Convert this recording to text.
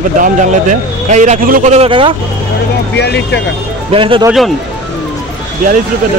দাম জানলেতে। এই রাখিগুলো কত করে কাকা? 42 টাকা। 42 টাকা ডজন, 42 রুপিয়া।